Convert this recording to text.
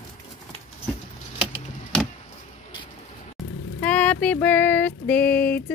Happy birthday to